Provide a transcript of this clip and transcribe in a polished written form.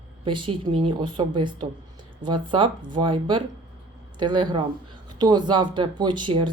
Пишіть мені особисто WhatsApp, Viber, Telegram. Хто завтра по черзі.